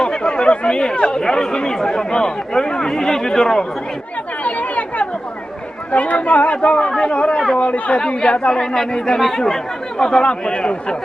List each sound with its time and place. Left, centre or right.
0.0 s speech: left
4.4 s chatter: left
5.9 s speech: left
8.0 s speech: left
9.1 s speech: centre
10.5 s speech: left